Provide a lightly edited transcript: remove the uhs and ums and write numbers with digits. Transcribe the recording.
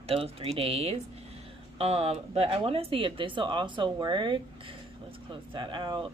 those 3 days. But I want to see if this will also work. Let's close that out.